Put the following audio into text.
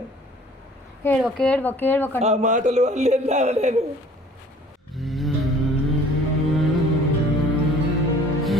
ఏడవకు, ఏడవకు, ఏడవకండి. ఆ మాటలు వాళ్ళు నాన్న నేను.